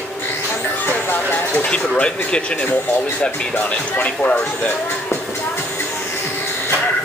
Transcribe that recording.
I'm not sure about that. We'll keep it right in the kitchen and we'll always have meat on it 24 hours a day.